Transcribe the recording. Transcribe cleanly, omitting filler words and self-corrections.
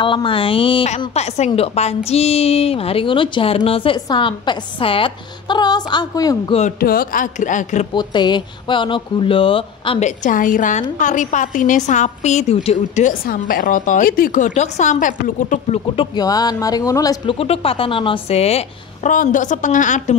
Kalem ae. Entek sing nduk panci. Mari ngono jarno sik sampe set. Terus aku yang godhog ager-ager putih. Wae ana gula ambek cairan saripatine sapi diudek-udek sampe rata. Iki digodhog sampe blukutuk-blukutuk yoan. Mari ngono lek blukutuk patenono sik. Rondok setengah adem.